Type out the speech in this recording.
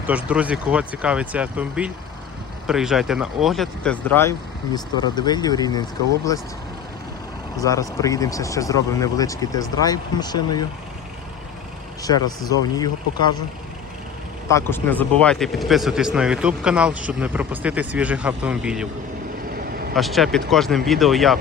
Тож, друзі, кого цікавить цей автомобіль, приїжджайте на огляд, тест-драйв, місто Радивилів, Рівненська область. Зараз проїдемося, ще зробимо невеличкий тест-драйв машиною. Ще раз ззовні його покажу. Також не забувайте підписуватись на YouTube канал, щоб не пропустити свіжих автомобілів. А ще під кожним відео я